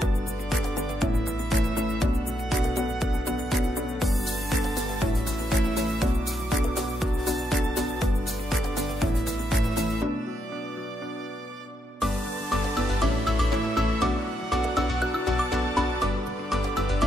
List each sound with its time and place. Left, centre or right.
2.5 s music: centre
5.8 s music: centre
13.7 s music: centre